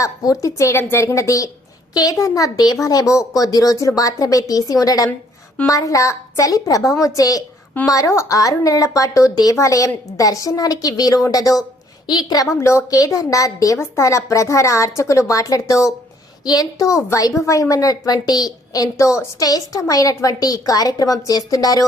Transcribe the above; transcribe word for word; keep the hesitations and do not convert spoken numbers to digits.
పూర్తి చేయడం జరిగినది. కేదార్నాథ్ దేవాలయము కొద్ది రోజులు మాత్రమే తీసి ఉండడం, మరలా చలి ప్రభావంచే మరో ఆరు నెలల పాటు దేవాలయం దర్శనానికి వీలు ఉండదు. ఈ క్రమంలో కేదార్నాథ్ దేవస్థాన ప్రధాన అర్చకులు మాట్లాడుతూ ఎంతో వైభవమైనటువంటి, ఎంతో శ్రేష్టమైనటువంటి కార్యక్రమం చేస్తున్నారు.